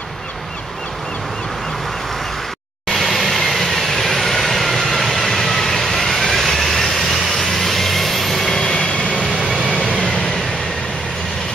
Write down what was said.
(no speech)